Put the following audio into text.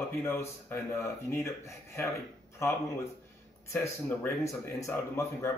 Jalapenos, and if you need to have a problem with testing the redness of the inside of the muffin, grab